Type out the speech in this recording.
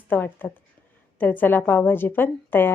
वाटतात. तर चला, पावभाजी पण तयार.